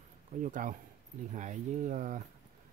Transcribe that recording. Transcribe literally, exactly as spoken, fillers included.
Có nhu cầu liên hệ với.